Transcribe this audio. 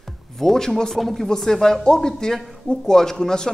Vou te mostrar como que você vai obter o Código Nacional.